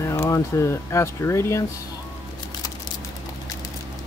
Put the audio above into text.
Now on to Astra Radiance.